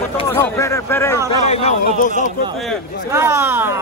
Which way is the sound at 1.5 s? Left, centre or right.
Left.